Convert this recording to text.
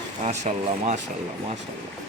মাশাল্লাহ মাশাল্লাহ মাশাল্লাহ।